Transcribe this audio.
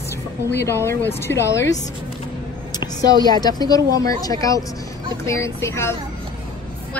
For only $1, was $2. So yeah, definitely go to Walmart, check out the clearance they have. What